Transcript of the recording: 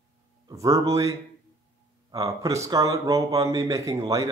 Verbally put a scarlet robe on me, making light